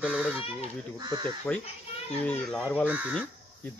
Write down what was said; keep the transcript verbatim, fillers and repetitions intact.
కూడా వీటి వీటి ఉత్పత్తి ఎక్కువై ఇవి లార్వాలను తిని ఈ.